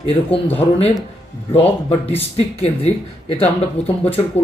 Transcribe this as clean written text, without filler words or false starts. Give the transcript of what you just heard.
এরকম ধরনের ব্লক বা ডিস্ট্রিক্ট কেন্দ্রিক, এটা আমরা প্রথম বছর।